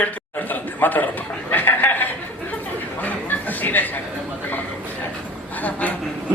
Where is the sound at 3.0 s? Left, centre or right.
Left.